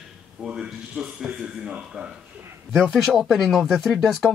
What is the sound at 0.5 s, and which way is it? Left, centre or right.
Speech, centre.